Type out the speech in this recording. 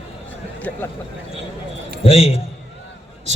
Baik.